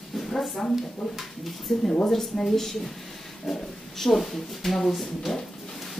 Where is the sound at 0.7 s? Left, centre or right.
Centre.